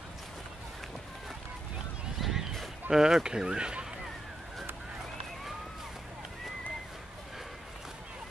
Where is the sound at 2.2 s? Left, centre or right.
Centre.